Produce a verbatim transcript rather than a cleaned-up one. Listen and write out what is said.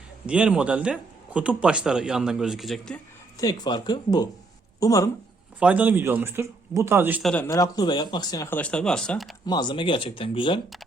Diğer modelde kutup başları yandan gözükecekti. Tek farkı bu. Umarım faydalı video olmuştur. Bu tarz işlere meraklı ve yapmak isteyen arkadaşlar varsa malzeme gerçekten güzel.